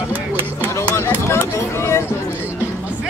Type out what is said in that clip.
I don't want.